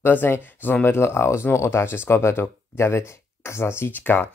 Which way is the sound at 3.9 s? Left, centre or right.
Left.